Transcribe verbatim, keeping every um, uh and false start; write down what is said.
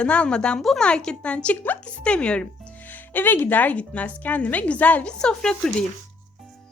Almadan bu marketten çıkmak istemiyorum. Eve gider gitmez kendime güzel bir sofra kurayım.